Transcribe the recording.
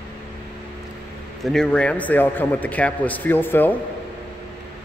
The new Rams, they all come with the capless fuel fill.